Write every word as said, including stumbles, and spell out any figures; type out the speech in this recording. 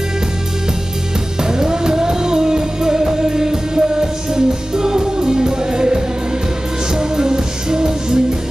And I know your pretty passion's gone away. Summer.